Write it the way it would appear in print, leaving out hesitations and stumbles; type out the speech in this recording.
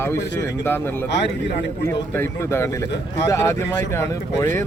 ആവശ്യം എന്താന്നുള്ളത് ഈ ടൈപ്പ് ഇതാ കണ്ടില്ലേ. ഇത് ആദ്യമായിട്ടാണ് പുഴയിൽ.